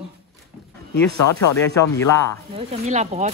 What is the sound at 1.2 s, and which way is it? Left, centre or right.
Speech, left.